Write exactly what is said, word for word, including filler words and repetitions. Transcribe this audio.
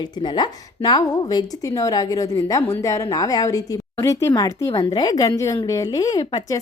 ಹೇಳ್ತೀನಲ್ಲ, ನಾವು ವೆಜ್ ತಿನ್ನೋರಾಗಿರೋದ್ರಿಂದ ಮುಂದೆ ಯಾರು ನಾವು ಯಾವ ರೀತಿ ಯಾವ ರೀತಿ ಮಾಡ್ತೀವಂದರೆ, ಗಂಜಿ ಅಂಗಡಿಯಲ್ಲಿ ಪರ್ಚೇಸ್.